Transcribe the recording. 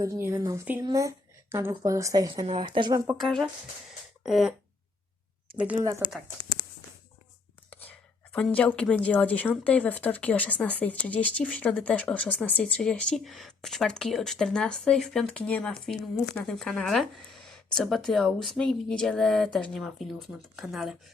Godzinie będą filmy. Na dwóch pozostałych kanałach też Wam pokażę. Wygląda to tak. W poniedziałki będzie o 10, we wtorki o 16:30, w środę też o 16:30, w czwartki o 14:00, w piątki nie ma filmów na tym kanale, w soboty o 8:00, w niedzielę też nie ma filmów na tym kanale.